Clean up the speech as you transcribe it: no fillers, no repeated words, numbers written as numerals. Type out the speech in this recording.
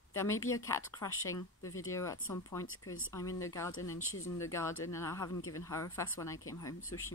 There may be a cat crashing the video at some point because I'm in the garden and she's in the garden and I haven't given her a fuss when I came home, so she